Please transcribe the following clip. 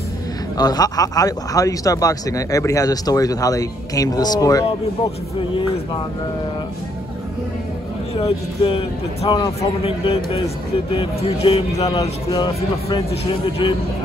How do you start boxing? Everybody has their stories with how they came to the sport. I've been boxing for years, man. You know, the town I'm from in England, there's the few gyms, and I was, you know, a few of my friends are in the gym.